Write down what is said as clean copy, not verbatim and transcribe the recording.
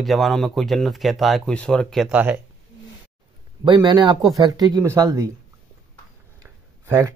जवानों में कोई जन्नत कहता है, कोई स्वर्ग कहता है। भाई मैंने आपको फैक्ट्री की मिसाल दी। फैक्ट्री।